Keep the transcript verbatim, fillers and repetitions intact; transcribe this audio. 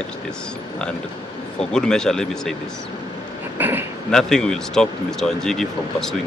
This, and for good measure, let me say this. Nothing will stop Mister Wanjigi from pursuing.